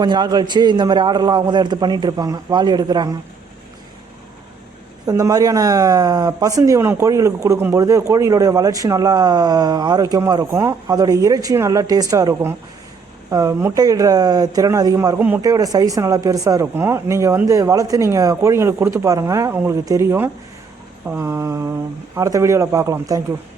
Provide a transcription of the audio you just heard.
கொஞ்ச நாள் கழித்து இந்த மாதிரி ஆர்டர்லாம் அவங்க தான் எடுத்து பண்ணிகிட்டு இருப்பாங்க, வாளி எடுக்கிறாங்க. இந்த மாதிரியான பசுந்தீவனம் கோழிகளுக்கு கொடுக்கும்பொழுது கோழிகளுடைய வளர்ச்சி நல்லா ஆரோக்கியமாக இருக்கும். அதோடைய இறைச்சியும் நல்லா டேஸ்ட்டாக இருக்கும். முட்டையிடுற திறன் அதிகமாக இருக்கும். முட்டையோட சைஸ் நல்லா பெருசாக இருக்கும். நீங்கள் வந்து வளர்த்து நீங்கள் கோழிங்களுக்கு கொடுத்து பாருங்கள், உங்களுக்கு தெரியும். அடுத்த வீடியோவில் பார்க்கலாம். Thank you.